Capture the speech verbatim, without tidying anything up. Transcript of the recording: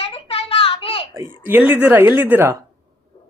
ಎಲ್ಲಿದ್ದೀರಾ, ಎಲ್ಲಿದ್ದೀರಾ?